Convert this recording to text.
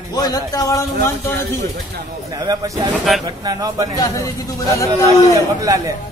કોઈ લત્તાવાળાનું માનતો નથી. અને હવે પછી આવી કોઈ ઘટના ન બને, કીધું બધા લત્તા પગલા લે.